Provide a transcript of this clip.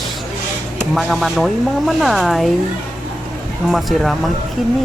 Mga manoy, mga manay, masiram man kini.